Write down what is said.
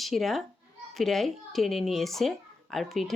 শিরা প্রায় টেনে নিয়েছে আর পিঠা।